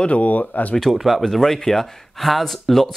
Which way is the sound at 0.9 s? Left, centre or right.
Centre.